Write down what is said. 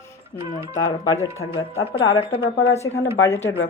তার বাজেট থাকবে। তারপরে আর একটা ব্যাপার আছে এখানে, বাজেটের ব্যাপার।